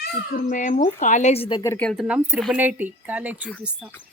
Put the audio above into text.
ఇప్పుడు మేము కాలేజీ దగ్గరికి వెళ్తున్నాం. IIIT college చూపిస్తాం.